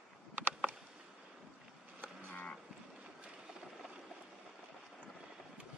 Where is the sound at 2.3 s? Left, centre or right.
Left.